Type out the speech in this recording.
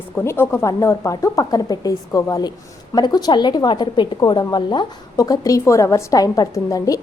ఒక 1 అవర్ పాటు పక్కన పెట్టేసుకోవాలి. మనకు చల్లటి వాటర్ పెట్టుకోవడం వల్ల ఒక 3-4 అవర్స్ టైం పడుతుందండి.